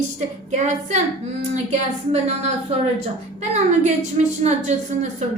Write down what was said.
İşte gelsin, gelsin ben ona soracağım. Ben onun geçmişin acısını soracağım.